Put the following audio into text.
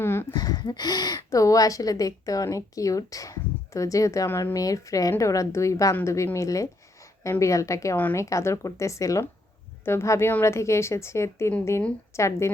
তো ও আসলে দেখতে অনেক কিউট। তো যেহেতু আমার মেয়ের ফ্রেন্ড, ওরা দুই বান্ধবী মিলে বিড়ালটাকে অনেক আদর করতেছিল। তো ভাবি আমরা থেকে এসেছে 3 দিন 4 দিন।